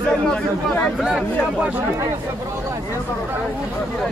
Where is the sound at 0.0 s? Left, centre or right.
Centre.